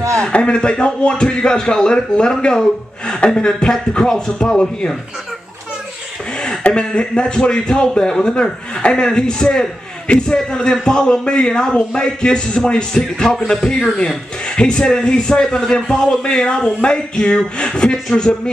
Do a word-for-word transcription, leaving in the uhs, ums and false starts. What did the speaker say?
Amen. If they don't want to, you guys gotta let it, let them go. Amen. And take the cross and follow Him. Amen. And that's what he told that one. And there, amen. And he said, he said unto them, follow me, and I will make you. This is when he's talking to Peter and them. He said, and he saith unto them, follow me, and I will make you fishers of men.